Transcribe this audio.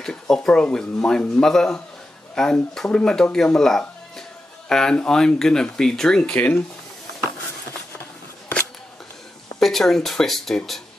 Opera with my mother and probably my doggy on my lap. And I'm gonna be drinking Bitter and Twisted.